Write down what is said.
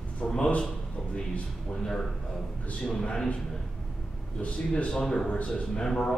For most of these, when they're casino management, you'll see this under where it says member.